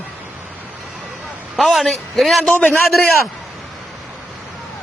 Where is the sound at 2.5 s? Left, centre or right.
Left.